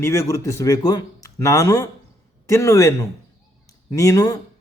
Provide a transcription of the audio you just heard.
ನೀವೇ ಗುರುತಿಸಬೇಕು. ನಾನು ತಿನ್ನುವೆನು, ನೀನು.